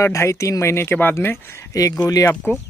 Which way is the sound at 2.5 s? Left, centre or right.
Left.